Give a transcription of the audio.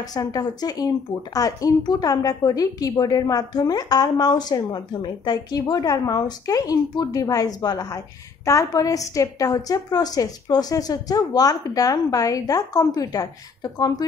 ইনস্ট্রাকশনটা হচ্ছে ইনপুট। আর ইনপুট আমরা করি কিবোর্ডের মাধ্যমে আর মাউসের মাধ্যমে, তাই কিবোর্ড আর মাউসকে ইনপুট ডিভাইস বলা হয়। তারপরে স্টেপটা হচ্ছে প্রসেস। প্রসেস হচ্ছে work done by the computer. তো কম্পিউটার।